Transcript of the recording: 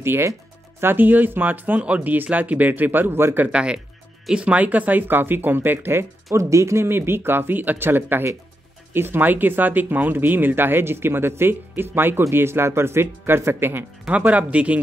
है। साथ ही यह स्मार्टफोन और DSLR की बैटरी पर वर्क करता है। इस माइक का साइज काफ़ी कॉम्पैक्ट है और देखने में भी काफ़ी अच्छा लगता है। इस माइक के साथ एक माउंट भी मिलता है जिसकी मदद से इस माइक को DSLR पर फिट कर सकते हैं। यहाँ पर आप देखेंगे।